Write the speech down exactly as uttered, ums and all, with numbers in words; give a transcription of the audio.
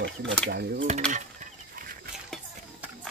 Xin là trả.